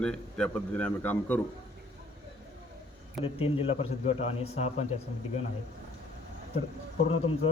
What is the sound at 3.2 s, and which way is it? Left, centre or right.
A man's voice, centre.